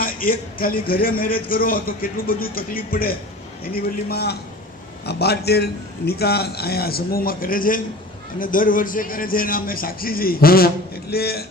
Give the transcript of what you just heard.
એક ખાલી ઘરે મેરેજ કરો તો કેટલું બધું તકલીફ પડે, એની બદલીમાં આ 12-13 નિકાહ અહીંયા સમૂહમાં કરે છે અને દર વર્ષે કરે છે અને અમે સાક્ષી છીએ. એટલે.